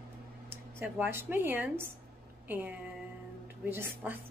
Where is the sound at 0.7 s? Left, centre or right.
Centre.